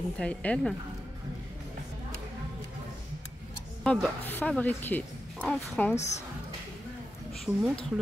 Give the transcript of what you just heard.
Une taille L. Robe fabriquée en France. Je vous montre le